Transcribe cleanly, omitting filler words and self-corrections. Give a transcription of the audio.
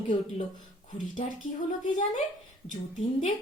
উঠল। খুড়িটার কি হলো কে জানে? যতীন।